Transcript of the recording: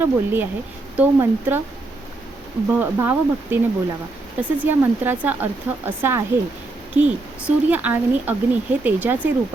बोलली आहे तो मंत्र भावभक्तीने बोलावा. तसेच या मंत्राचा अर्थ असा आहे की सूर्य आणि अग्नी हे तेजाचे रूप.